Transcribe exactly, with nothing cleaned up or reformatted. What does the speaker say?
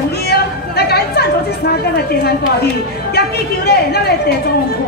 来共𪜶赞助这三工的平安大戏，也祈求咧，咱的地藏王菩。